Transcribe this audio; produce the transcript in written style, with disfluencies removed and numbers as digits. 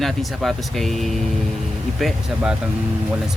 Natin sapatos kay Ipe sa batang walang.